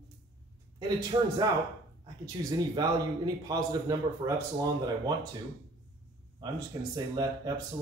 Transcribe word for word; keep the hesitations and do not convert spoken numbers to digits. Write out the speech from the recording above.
And it turns out I could choose any value, any positive number for epsilon that I want to. I'm just gonna say let epsilon.